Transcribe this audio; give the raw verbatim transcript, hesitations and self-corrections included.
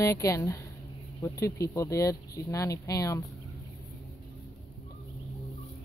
And what two people did. She's ninety pounds.